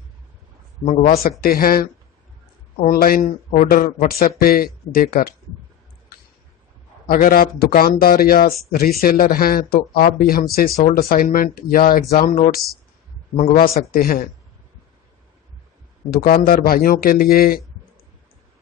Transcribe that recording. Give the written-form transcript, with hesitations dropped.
मंगवा सकते हैं ऑनलाइन ऑर्डर व्हाट्सएप पे देकर। अगर आप दुकानदार या रीसेलर हैं तो आप भी हमसे सोल्ड असाइनमेंट या एग्ज़ाम नोट्स मंगवा सकते हैं। दुकानदार भाइयों के लिए।